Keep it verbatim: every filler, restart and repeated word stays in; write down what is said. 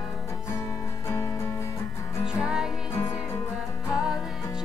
Trying to apologize.